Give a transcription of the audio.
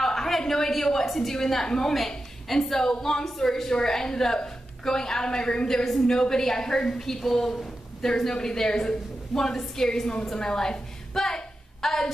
I had no idea what to do in that moment. And so, long story short, I ended up going out of my room. There was nobody. I heard people. There was nobody there. It was one of the scariest moments of my life. But